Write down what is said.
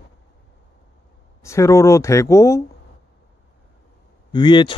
세로로 대고 위에.